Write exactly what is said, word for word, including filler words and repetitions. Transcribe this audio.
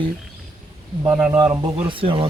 বানানো আরম্ভ করেছি। আমার।